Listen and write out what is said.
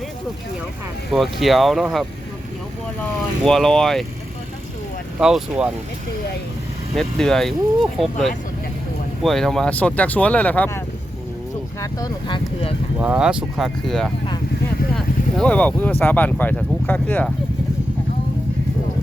นี่ถั่วเขียวค่ะ ถั่วเขียวเนาะครับ ถั่วเขียวบัวลอย บัวลอย แล้วก็เต้าส่วน เต้าส่วน เม็ดเดือย เม็ดเดือยอู้ครบเลย สดจากสวน กล้วยธรรมาสดจากสวนเลยเหรอครับ ค่ะ สุกคาต้นคาเครือค่ะ หว้าสุขาเครือ ค่ะเนี่ยเพื่อ โอ้ยบอกเพื่อภาษาบ้านข่อยถ้าทุกคาเครือ